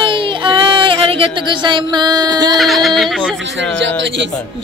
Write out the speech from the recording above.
Ay, arigato gozaimasu. Pogi sa Japanese.